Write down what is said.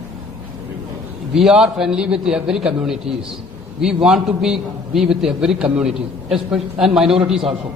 We are friendly with every communities. We want to be with every community, especially and minorities also.